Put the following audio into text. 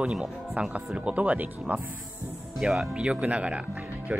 にも参加することができます。では、微力ながら協